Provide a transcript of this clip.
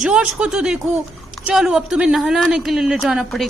George को तो देखो। चलो अब तुम्हें नहलाने के लिए ले जाना पड़ेगा।